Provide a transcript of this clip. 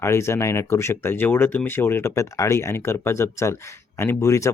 आळीचा नायनाट करू शकता. जेवढं तुम्ही शेवटच्या टप्प्यात आळी आणि करपा जपचाल आणि भुरीचा.